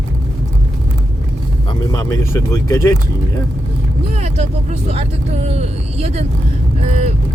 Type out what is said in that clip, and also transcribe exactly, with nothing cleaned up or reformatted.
A my mamy jeszcze dwójkę dzieci, nie? Nie, to po prostu Artek to jeden. Y,